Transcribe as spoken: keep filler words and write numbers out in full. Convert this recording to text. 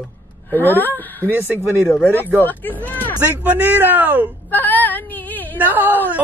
Are you ready? You need to sing Faneto. Ready? Go. What is that? Sing Faneto! Faneto. No!